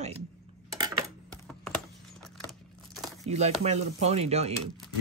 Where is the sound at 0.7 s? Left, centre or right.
Centre.